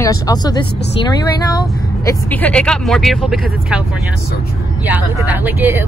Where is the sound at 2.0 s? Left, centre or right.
Centre.